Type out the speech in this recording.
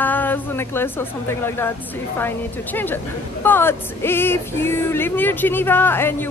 As a necklace or something like that if I need to change it. But if you live near Geneva and you